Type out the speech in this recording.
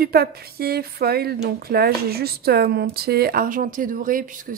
Du papier foil, donc là j'ai juste monté argenté doré puisque